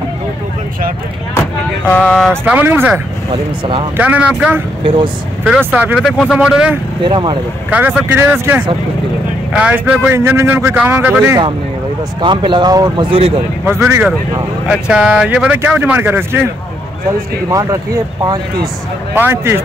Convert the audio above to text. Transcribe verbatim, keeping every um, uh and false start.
अस्सलाम वालेकुम सर। वालेकुम सलाम। क्या नाम है आपका? फिरोज। फिरोज साहब, ये बताएं कौन सा मॉडल है? तेरह मॉडल है। कागज सब क्लियर है इसके? सब कुछ क्लियर है। इसमें कोई इंजन विंजन कोई काम वाम का तो नहीं? काम नहीं है भाई, बस काम पे लगाओ और मजदूरी करो। मजदूरी करो। हाँ। अच्छा, ये बताएं क्या डिमांड कर रहे हैं इसकी? सर इसकी डिमांड रखी है पाँच तीस। पाँच तीस।